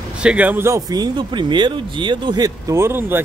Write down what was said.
Chegamos ao fim do primeiro dia do retorno da